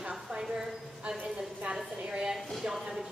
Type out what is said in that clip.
Pathfinder in the Madison area. We don't have a